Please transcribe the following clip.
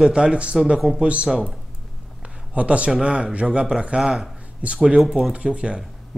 Detalhes que são da composição. Rotacionar, jogar para cá, escolher o ponto que eu quero.